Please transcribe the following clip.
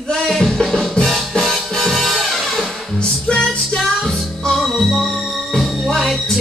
There, stretched out on a long white.